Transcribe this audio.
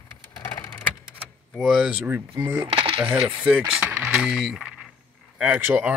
Was remove. I had to fix the axle